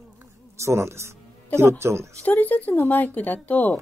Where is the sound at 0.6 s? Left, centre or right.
Right.